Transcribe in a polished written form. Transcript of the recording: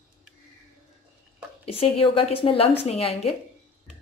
इससे ये होगा कि इसमें लम्स नहीं आएंगे।